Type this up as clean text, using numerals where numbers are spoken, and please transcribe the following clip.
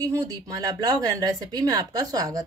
हूँ। दीपमाला blog and recipe में आपका स्वागत।